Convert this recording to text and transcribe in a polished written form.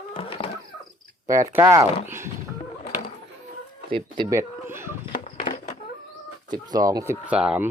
8 9 10 11 12 13